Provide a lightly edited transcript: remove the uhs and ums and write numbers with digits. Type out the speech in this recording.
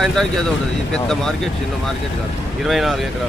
సాయంత్రానికి ఏదో ఉంటుంది. ఇది పెద్ద మార్కెట్, చిన్న మార్కెట్ కాదు. 24 ఎకరాలు.